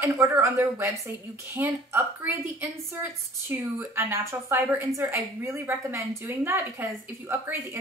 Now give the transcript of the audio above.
And order on their website, you can upgrade the inserts to a natural fiber insert. I really recommend doing that because if you upgrade the